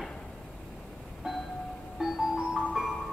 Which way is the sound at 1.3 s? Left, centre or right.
Centre.